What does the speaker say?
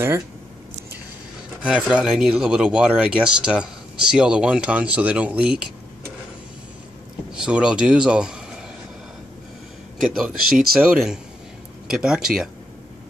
There. I forgot I need a little bit of water, I guess, to seal the wontons so they don't leak. So what I'll do is I'll get the sheets out and get back to you.